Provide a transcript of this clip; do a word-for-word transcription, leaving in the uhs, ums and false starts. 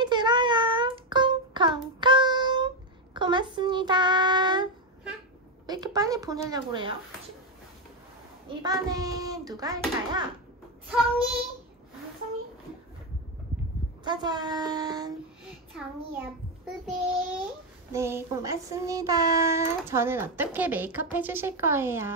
들어요. 콩콩콩. 고맙습니다. 왜 이렇게 빨리 보내려고 그래요? 이번엔 누가 할까요? 성이. 아, 성이. 짜잔. 성이 예쁘대. 네, 고맙습니다. 저는 어떻게 메이크업 해주실 거예요?